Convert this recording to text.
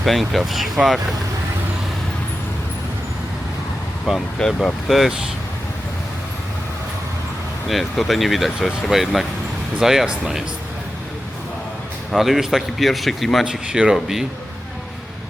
Pęka w szwach. Pan kebab też. Nie, tutaj nie widać, to jest chyba jednak za jasno jest. Ale już taki pierwszy klimacik się robi.